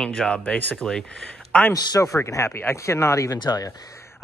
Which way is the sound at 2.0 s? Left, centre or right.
Left.